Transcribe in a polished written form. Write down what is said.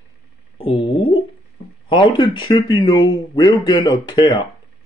Oh? How did Chippy know we're getting a cat?